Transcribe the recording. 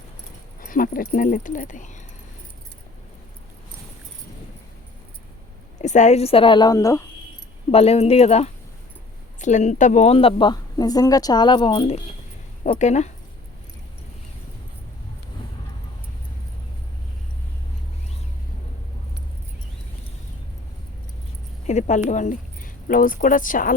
మాకు రిటర్న్ వెళ్ళిద్ది. ఈ శారీ చూసారా ఎలా ఉందో, భలే ఉంది కదా అసలు, ఎంత బాగుందబ్బా, నిజంగా చాలా బాగుంది. ఓకేనా? ఇది పళ్ళు అండి. బ్లౌజ్ కూడా చాలా.